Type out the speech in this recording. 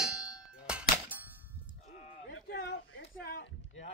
It's out. It's out. Yeah.